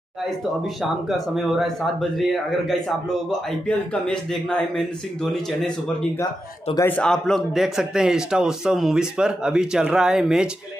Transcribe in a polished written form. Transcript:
Guys तो अभी शाम का समय हो रहा है, 7 बज रही है। अगर गाइस आप लोगों को आईपीएल का मैच देखना है महेंद्र सिंह धोनी चेन्नई सुपर किंग का, तो गाइस आप लोग देख सकते हैं स्टार उत्सव मूवीज पर अभी चल रहा है मैच।